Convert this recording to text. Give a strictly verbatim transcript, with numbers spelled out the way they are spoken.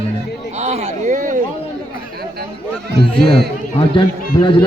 Ziyad Arjan.